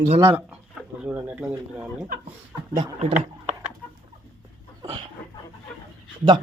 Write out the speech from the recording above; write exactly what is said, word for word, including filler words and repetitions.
జొల్లారా చూడండి ఎట్లా తింటున్నాను. దా ఇట్రా దా.